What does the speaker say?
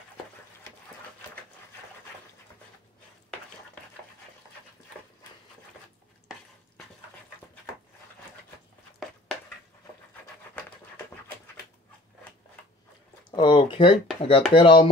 Okay, I got that all.